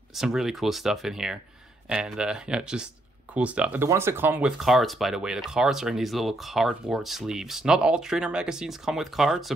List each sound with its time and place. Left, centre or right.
0.1 s speech: centre